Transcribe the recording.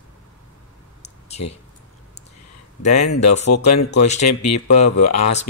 Okay. Then the frequent question people will ask.